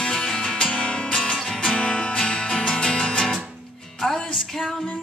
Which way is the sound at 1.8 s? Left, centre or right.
Left.